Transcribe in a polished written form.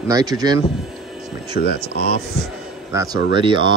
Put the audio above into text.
Nitrogen. Let's make sure that's off. That's already off.